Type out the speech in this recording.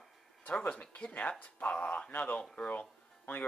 Taruko's been kidnapped? Bah, now the old girl. Only girl.